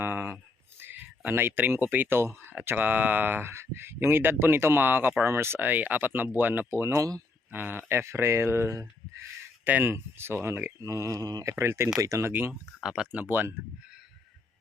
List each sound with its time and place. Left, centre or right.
0.0 s a sound: right
0.8 s speech: right
3.5 s speech: right
5.2 s speech: right
5.6 s speech: right
6.7 s speech: right
7.5 s speech: right
9.6 s speech: right
10.8 s speech: right
11.9 s speech: right
12.3 s speech: right
12.8 s speech: centre
13.1 s speech: right